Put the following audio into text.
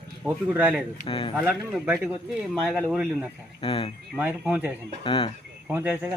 OP కూడా రాలేదు. అలాంటి మేము బయటకు వచ్చి మా గారు ఊరిలో ఉన్నారు సార్. మా యొక్క ఫోన్ చేసింది. ఫోన్ చేస్తే.